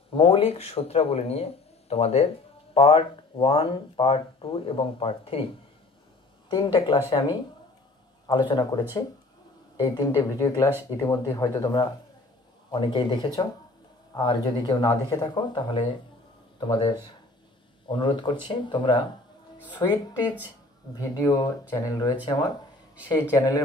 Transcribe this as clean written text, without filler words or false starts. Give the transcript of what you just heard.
মৌলিক সূত্রাবলী নিয়ে তোমাদের পার্ট 1, পার্ট 2 এবং পার্ট 3 তিনটে ক্লাসে আমি আলোচনা করেছি। এই তিনটে ভিডিও ক্লাস ইতিমধ্যে হয়তো তোমরা অনেকেই দেখেছ, আর যদি কেউ না দেখে থাকো তাহলে তোমাদের অনুরোধ করছি, তোমরা sweet teach video channel রয়েছে আমার, সেই চ্যানেলের।